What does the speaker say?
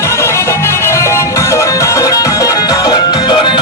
(no speech)